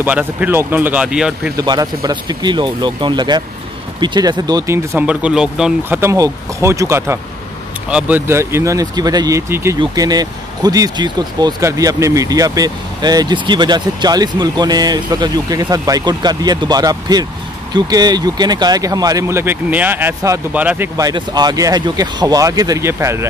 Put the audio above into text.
दोबारा से फिर लॉकडाउन लगा दिया और फिर दोबारा से बड़ा स्ट्रिक्टली लॉकडाउन लगा है। पीछे जैसे 2-3 दिसंबर को लॉकडाउन ख़त्म हो चुका था। अब इन्होंने इसकी वजह ये थी कि यूके ने खुद ही इस चीज़ को एक्सपोज कर दिया अपने मीडिया पे, जिसकी वजह से 40 मुल्कों ने इस वक्त यूके के साथ बाइकआउट कर दिया दोबारा फिर, क्योंकि यूके ने कहा है कि हमारे मुल्क में एक नया ऐसा दोबारा से एक वायरस आ गया है जो कि हवा के ज़रिए फैल रहा है।